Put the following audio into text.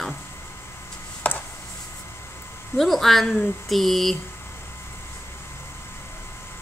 A little on the